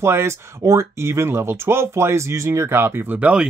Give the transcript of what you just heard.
plays, or even level 12 plays using your copy of Lubellion.